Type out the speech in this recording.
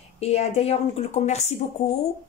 Et d'ailleurs نقول لكم merci beaucoup.